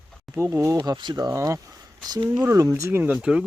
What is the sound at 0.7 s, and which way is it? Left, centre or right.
Speech, right.